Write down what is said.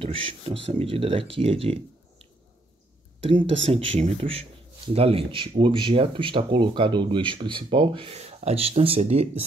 Então, essa medida daqui é de 30 centímetros da lente. O objeto está colocado do eixo principal à distância de